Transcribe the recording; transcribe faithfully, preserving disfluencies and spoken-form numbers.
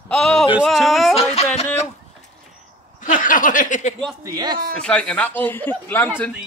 There's Oh, wow. two inside there now. What the F? It's like an apple lantern.